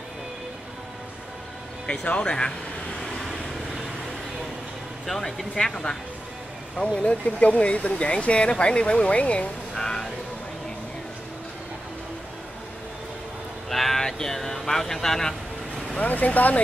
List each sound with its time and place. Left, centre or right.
1.9 s speech: centre
5.0 s speech: centre
7.0 s speech: left
9.8 s music: centre
13.7 s speech: centre
16.0 s speech: left